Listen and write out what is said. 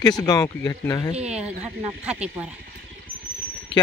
किस गांव की घटना है? ये घटना फतेहपुर। क्या?